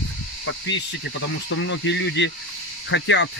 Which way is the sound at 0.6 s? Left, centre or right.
Left.